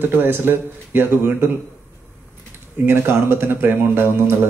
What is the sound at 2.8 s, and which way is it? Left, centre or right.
Speech, right.